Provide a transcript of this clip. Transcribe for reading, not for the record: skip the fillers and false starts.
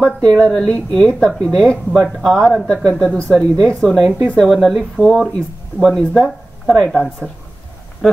97ರಲ್ಲಿ A ತಪ್ಪಿದೆ, but R ಅಂತಕ್ಕಂಥದ್ದು ಸರಿ ಇದೆ. So 97ನಲ್ಲಿ 4 is 1 is the right answer.